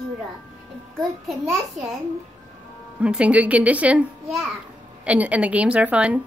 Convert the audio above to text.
It's good condition. It's in good condition? Yeah. And the games are fun?